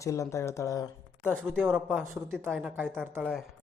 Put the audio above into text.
Chill ಅಂತ ಹೇಳ್ತಾಳೆ. ಶ್ರುತಿ ಅವರಪ್ಪ ಶ್ರುತಿ ತಾಯಿನ ಕಾಯ್ತಾ ಇರ್ತಾಳೆ.